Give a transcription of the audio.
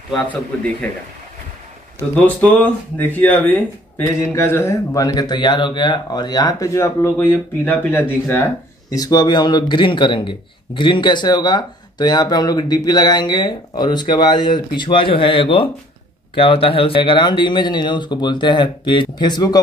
तो आप सबको दिखेगा। तो दोस्तों देखिए अभी पेज इनका जो है बन के तैयार हो गया। और यहाँ पे जो आप लोगों को ये पीला पीला दिख रहा है, इसको अभी हम लोग ग्रीन करेंगे। ग्रीन कैसे होगा, तो यहाँ पे हम लोग डीपी लगाएंगे और उसके बाद ये पिछुआ जो है एगो क्या होता है, बैकग्राउंड इमेज नहीं ना, उसको बोलते हैं पेज। फेसबुक का।